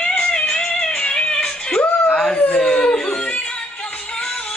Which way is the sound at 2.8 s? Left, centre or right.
Centre.